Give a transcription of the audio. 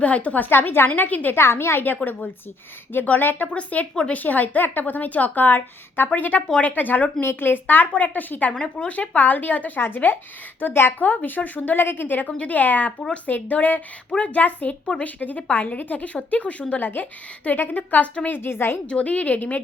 হয়তো ফার্স্টে, আমি জানি না, কিন্তু এটা আমি আইডিয়া করে বলছি যে গলায় একটা পুরো সেট পরবে সে, হয়তো একটা প্রথমে চকার, তারপরে যেটা পরে একটা ঝালট নেকলেস, তারপরে একটা সীতার, মানে পুরো সে পাল দিয়ে হয়তো সাজবে। তো দেখো ভীষণ সুন্দর লাগে কিন্তু এরকম যদি পুরো সেট ধরে পুরো যা সেট পরবে সেটা যদি পার্লারই থাকে সত্যিই খুব সুন্দর লাগে। তো এটা কিন্তু কাস্টমাইজ ডিজাইন, যদি রেডিমেড।